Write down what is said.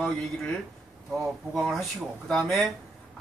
얘기를 더 보강을 하시고, 그 다음에.